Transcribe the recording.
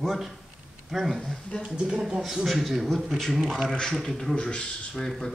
Вот, правильно, да? Да. Деградация. Слушайте, вот почему хорошо ты дружишь со своей подругой.